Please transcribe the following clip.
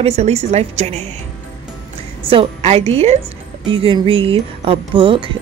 It's Aliece's Life Journey. So ideas, you can read a book.